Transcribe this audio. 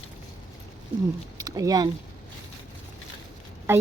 Ayan.